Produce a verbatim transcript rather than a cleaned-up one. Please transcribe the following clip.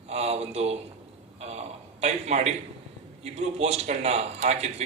ಒಂದು ಟೈಪ್ ಮಾಡಿ ಇಬ್ಬರು ಪೋಸ್ಟ್ಗಳನ್ನ ಹಾಕಿದ್ವಿ.